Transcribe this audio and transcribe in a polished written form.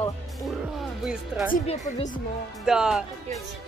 Ура! Быстро. Тебе повезло. Да. Капец.